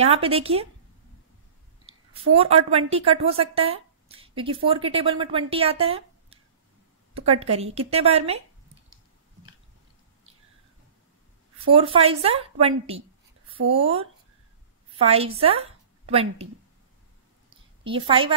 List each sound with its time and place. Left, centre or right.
0.0 s speech: centre
2.3 s a woman's voice: centre
11.7 s a woman's voice: centre
17.8 s speech: centre